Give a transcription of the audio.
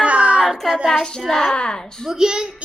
Arkadaşlar. Bugün